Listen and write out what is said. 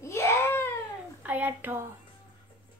Yeah! A ja to.